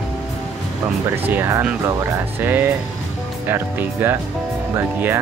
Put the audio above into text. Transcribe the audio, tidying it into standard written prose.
Pembersihan blower AC R3 bagian.